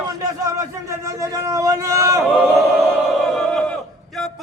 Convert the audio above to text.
मुंडे संरक्षण त्याच्या नावानं. त्या.